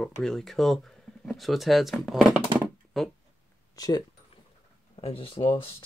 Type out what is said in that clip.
Really cool. So its head's off. Oh, shit. I just lost.